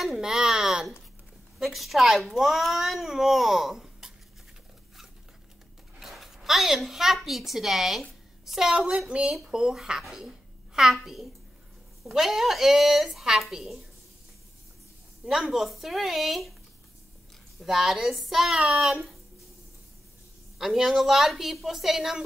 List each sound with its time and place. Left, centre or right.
0.0 s a child's voice: centre
5.9 s a sound: centre
7.2 s a child's voice: centre
15.2 s a child's voice: centre
17.6 s a child's voice: centre
18.6 s a woman's voice: centre
18.9 s a child's voice: centre
20.5 s a child's voice: centre